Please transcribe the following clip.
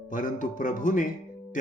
परंतु प्रभूने.